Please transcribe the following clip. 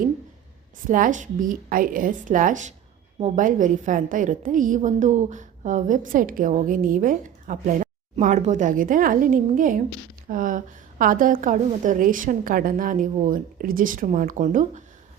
/BIS/mobile verify ಅಂತ ಇರುತ್ತೆ. ಈ ಒಂದು ವೆಬ್ಸೈಟ್ಗೆ ಹೋಗಿ ನೀವೇ ಅಪ್ಲೈನ ಮಾಡ್ಬೋದಾಗಿದೆ. ಅಲ್ಲಿ ನಿಮಗೆ ಆಧಾರ್ ಕಾರ್ಡು ಮತ್ತು ರೇಷನ್ ಕಾರ್ಡನ್ನು ನೀವು ರಿಜಿಸ್ಟ್ರ್ ಮಾಡಿಕೊಂಡು.